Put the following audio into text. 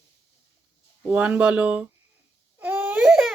One বলো।